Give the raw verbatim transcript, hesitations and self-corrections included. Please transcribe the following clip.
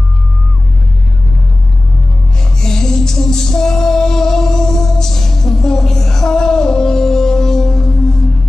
You hit and stones and broke your heart.